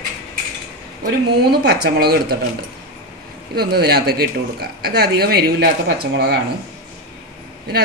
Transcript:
ഒരു 3 പച്ചമുളക് എടുത്തിട്ടുണ്ട്. ഇതൊന്ന് ഇതിനകത്തേക്ക് ഇട്ട് കൊടുക്കുക. അത് അധികം എരിവില്ലാത്ത പച്ചമുളകാണ്.